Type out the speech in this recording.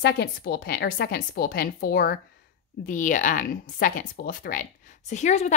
Second spool pin, or second spool pin for the second spool of thread. So here's what